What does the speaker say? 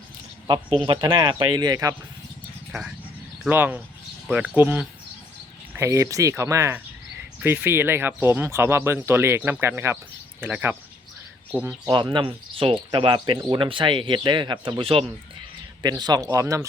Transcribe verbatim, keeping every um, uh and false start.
ปรับปรุงพัฒนาไปเรื่อยครับ ค่ะ ลองเปิดกลุ่ม ให้ FC เขามา ฟรีๆเลยครับผมเขามาเบิ่งตัวเลขนำกันครับนี่แหละครับ กลุ่มออมน้ำโศกแต่ว่าเป็นอูน้ำชัยเฮ็ดเด้อครับท่านผู้ชม เป็นซ่องออมน้ำ